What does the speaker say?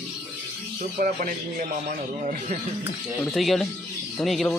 சூப்பராக பண்ணியிருக்கீங்களே மாமான்னு வரும். அப்படி தூக்கி துணியை கீழே.